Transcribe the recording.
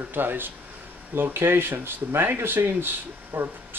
Advertise locations. The magazines or